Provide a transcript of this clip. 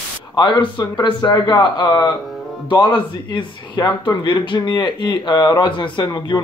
Iverson pre svega dolazi iz Hampton, Virginije i rođen je 7. juna.